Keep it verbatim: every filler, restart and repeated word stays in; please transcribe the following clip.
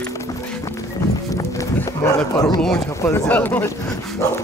Mano, parou longe, rapaziada.